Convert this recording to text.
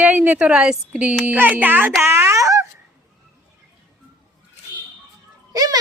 এই নে তোর আইসক্রিম। দাও দাও।